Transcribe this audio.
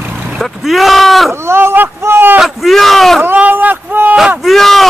تكبير! الله أكبر! تكبير! الله أكبر! تكبير!